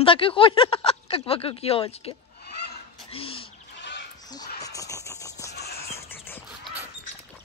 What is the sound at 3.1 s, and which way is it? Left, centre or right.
Bird, centre.